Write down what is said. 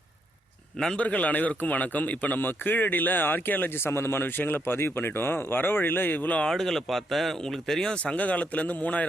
நண்பர்கள் அனைவருக்கும் வணக்கம். இப்போ நம்ம கீழடியில் ஆர்கியாலஜி சம்மந்தமான விஷயங்களை பதிவு பண்ணிட்டோம். வர வழியில் இவ்வளோ ஆடுகளை பார்த்தேன். உங்களுக்கு தெரியும், சங்க காலத்துலேருந்து 3000